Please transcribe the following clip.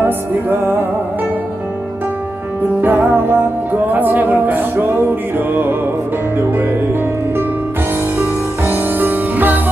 Begun, but now I'm gone. 같이 해볼까요? Showed it all the way.